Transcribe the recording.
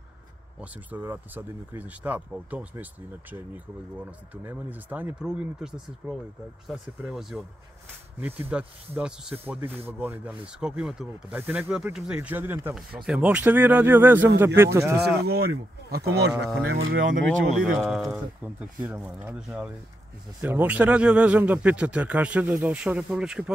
Osim što verovatno sad imaju krizni štab, pa u tom smislu, inače njihove odgovornosti tu nema ni za stanje pruge, ni to šta se sprovodi, tako, šta se prevozi ovde. Niti da su se podigli vagoni, da li nisu. Koliko ima tu vagona? Pa dajte neko da pričam s njim, ili ću ja da idem tamo. Prosto, E, možete vi radio vezom da pitate? Ja hoću da se dogovorimo. Ako može, ako ne može, onda mi ćemo da idemo. Da kontaktiramo nadležne, ali za sada Jel možete radio vezom da pitate? A kažete da je došao republički